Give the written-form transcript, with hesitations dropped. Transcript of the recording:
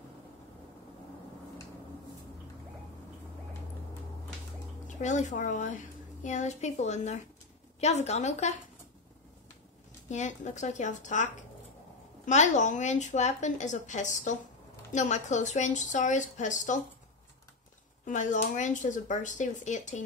It's really far away. Yeah, there's people in there. Do you have a gun, okay? Yeah, it looks like you have a tac. My long range weapon is a pistol. No, my close range, sorry, is a pistol. And my long range is a bursty with 18.